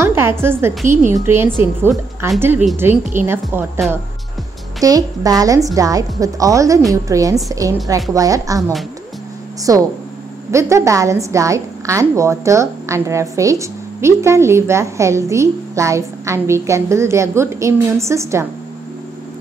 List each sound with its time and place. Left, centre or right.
0.0 s a woman's voice: centre
4.8 s a woman's voice: centre